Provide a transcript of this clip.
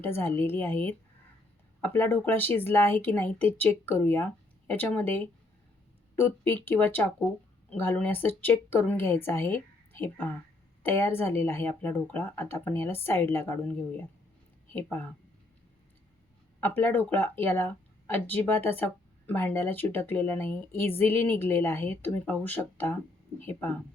झालेली आहेत. आपला ढोकळा शिजला आहे की नाही ते चेक करूया. याच्यामध्ये टूथपिक किंवा चाकू घालून असं चेक करून घ्यायचं आहे. हे पहा, तयार झालेला आहे आपला ढोकळा. आता आपण याला साईडला काढून घेऊया. हे पहा, आपला ढोकळा याला अजिबात असा भांड्याला चिटकलेला नाही, इझिली निघलेला आहे. तुम्ही पाहू शकता. हे पहा.